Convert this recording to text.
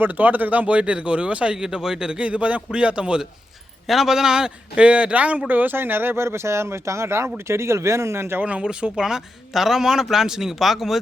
தோட்டத்துக்கு தான் போயிட்டு இருக்குது, ஒரு விவசாயிக்கிட்ட போயிட்டு இருக்குது. இது பார்த்தீங்கன்னா குடியாத்தும் போது ஏன்னா பார்த்தீங்கன்னா டிராகன் ஃப்ரூட் விவசாயி நிறைய பேர் இப்போ செய்ய ஆரம்பிச்சிட்டாங்க. டிராகன் ஃப்ரூட் செடிகள் வேணும்னு நினச்சா கூட நம்ம சூப்பரான தரமான பிளான்ஸ் நீங்கள் பார்க்கும்போது.